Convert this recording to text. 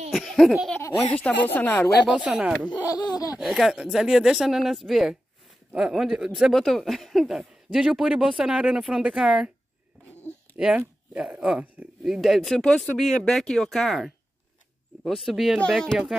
Onde está Bolsonaro? É Bolsonaro. Zelia, deixa a Nana ver. Onde você botou? Did you put Bolsonaro in the front of the car? Yeah? Yeah. Oh, it's supposed to be in the back of your car. Supposed to be in the back of your car.